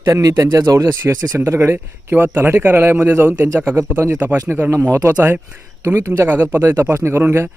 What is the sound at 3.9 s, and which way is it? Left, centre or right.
Speech, right.